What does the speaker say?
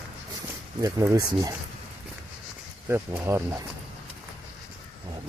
Як навесні. Тепло, гарно. Ладно.